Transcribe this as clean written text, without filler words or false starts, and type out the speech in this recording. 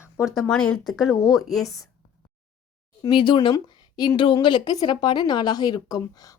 பொருத்தமான எழுத்துக்கள் OS. மிதுனம். இன்று உங்களுக்கு சிறப்பான நாளாக இருக்கும்.